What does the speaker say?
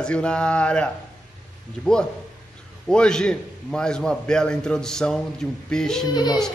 Brasil na área. De boa? Hoje, mais uma bela introdução de um peixe no nosso